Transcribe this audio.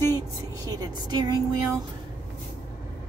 Seats, heated steering wheel.